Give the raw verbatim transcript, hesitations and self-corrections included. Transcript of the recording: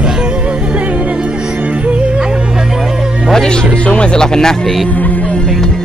Why does she, Sean wears it like a nappy?